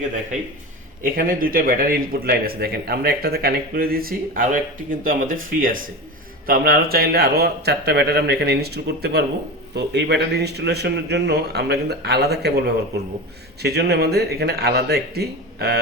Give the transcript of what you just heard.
দেখাই, এখানে দুইটা battery input line আছে। দেখেন, আমরা একটাতে কানেক্ট করে দিয়েছি, আরও একটি কিন্তু আমাদের ফ্রি আছে। তো আমরা আরও চাইলে আরও চারটা ব্যাটারি আমরা এখানে ইনস্টল করতে পারবো। তো এই ব্যাটারি ইনস্টলেশনের জন্য আমরা কিন্তু আলাদা কেবল ব্যবহার করব, সেই জন্য আমাদের এখানে আলাদা একটি